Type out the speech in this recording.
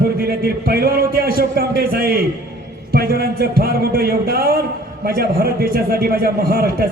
जिल्ह्यातील पैलवान होते अशोक कामटे साहेब. पैलवानांचं फार मोठं योगदान माझ्या भारत देशासाठी, माझ्या महाराष्ट्रासाठी.